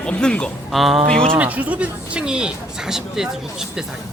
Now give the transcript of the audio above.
없는 거. 아. 그 요즘에 주소비층이 40대에서 60대 사이.